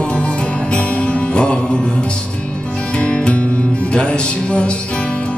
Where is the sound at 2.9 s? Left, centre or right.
Left.